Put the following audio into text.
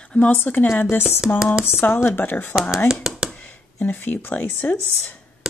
I'm also going to add this small solid butterfly in a few places.